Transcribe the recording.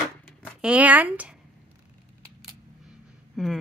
And...